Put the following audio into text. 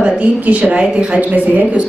ख़वातीन की शराइत हज में से है कि।